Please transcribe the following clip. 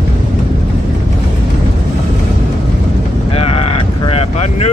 Ah, crap. I knew